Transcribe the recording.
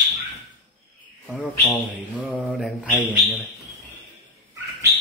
Nó có con thì nó đang thay rồi nha này.